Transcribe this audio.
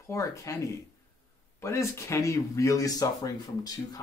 Poor Kenny. But is Kenny really suffering from two